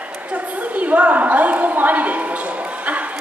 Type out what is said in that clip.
じゃあ次はアイコンもありでいきましょうか。あ。